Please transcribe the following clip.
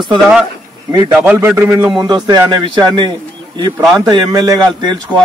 వస్తుందా, మీ double bedroom ఇండ్లు ముందు వస్తాయి అనే విషయాన్ని ఈ ప్రాంత ఎమ్మెల్యే గారు తేల్చుకోవాలి.